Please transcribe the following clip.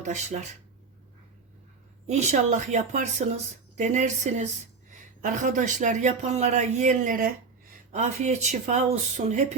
Arkadaşlar. İnşallah yaparsınız, denersiniz. Arkadaşlar, yapanlara, yiyenlere afiyet şifa olsun. Hep.